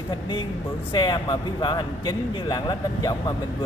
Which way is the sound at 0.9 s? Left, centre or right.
Centre.